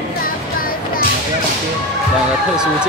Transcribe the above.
两个特殊。